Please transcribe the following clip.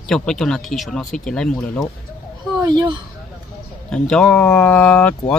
Chụp cho là thì số nó sẽ chỉ lấy mù lời lỗ. Ôi yo. Anh cho của.